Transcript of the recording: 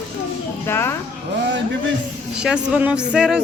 Да? Ай, дивись. Зараз воно все.